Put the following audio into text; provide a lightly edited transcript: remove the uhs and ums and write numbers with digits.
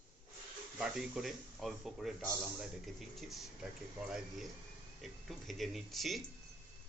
বাটি করে অল্প করে ডাল আমরা রেখে দিয়েছি, সেটাকে কড়াই দিয়ে একটু ভেজে নিচ্ছি।